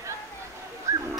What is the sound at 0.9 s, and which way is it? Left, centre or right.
Dog, right.